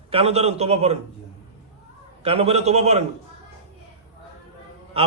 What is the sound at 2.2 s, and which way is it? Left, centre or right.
Speech, centre.